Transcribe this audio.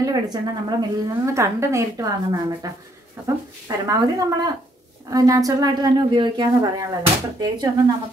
വെളിച്ചെണ്ണ നമ്മൾ മില്ലിൽ നിന്ന് കണ്ട് നേരിട്ട് വാങ്ങുന്നതാണ് കേട്ടോ. അപ്പം പരമാവധി നമ്മൾ നാച്ചുറലായിട്ട് തന്നെ ഉപയോഗിക്കാമെന്ന് പറയാനുള്ളത്. പ്രത്യേകിച്ചൊന്നും നമുക്ക്.